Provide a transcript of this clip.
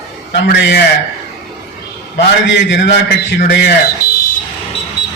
நம்முடைய பாரதிய ஜனதா கட்சியினுடைய.